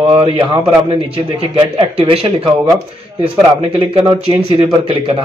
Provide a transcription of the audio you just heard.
और यहाँ पर आपने नीचे देखिए गेट एक्टिवेशन लिखा होगा, इस पर आपने क्लिक करना और चेंज सीरियल पर क्लिक करना।